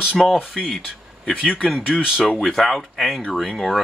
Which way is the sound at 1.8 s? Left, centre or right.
Centre.